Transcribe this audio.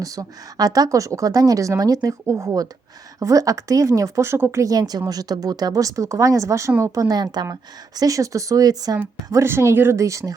А також укладання різноманітних угод. Ви активні в пошуку клієнтів можете бути, або ж спілкування з вашими опонентами, все, що стосується вирішення юридичних.